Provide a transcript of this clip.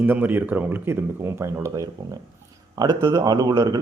இந்த மாதிரி இருக்கிறவங்களுக்கு இது மிகவும் பயனுள்ளதாக இருக்குங்க. அடுத்தது அலுவலர்கள்.